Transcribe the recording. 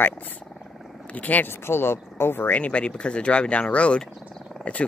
Rights. You can't just pull up over anybody because they're driving down a road at 2